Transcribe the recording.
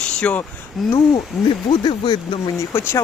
Що ну не буде видно мені. Хоча.